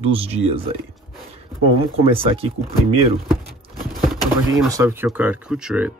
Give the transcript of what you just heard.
Dos dias aí. Bom, vamos começar aqui com o primeiro. Pra quem não sabe o que é o charcuterie,